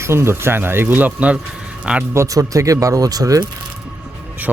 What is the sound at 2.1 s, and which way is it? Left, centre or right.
Speech, right.